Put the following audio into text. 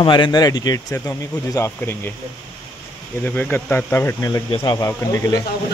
हमारे अंदर एडिकेट्स है तो हम ये खुद ही साफ करेंगे। ये देखो ये गत्ता हत्ता फटने लग गया साफ वाफ करने के लिए।